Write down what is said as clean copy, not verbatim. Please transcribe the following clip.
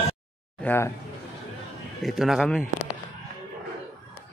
Yan. Dito na kami.